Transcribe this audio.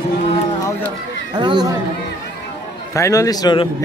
फाइनलिस्टहरू।